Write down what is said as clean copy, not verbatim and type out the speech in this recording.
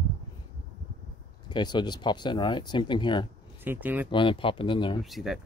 Okay, so it just pops in, right? Same thing here. Same thing with. Go ahead and pop it in there. See that?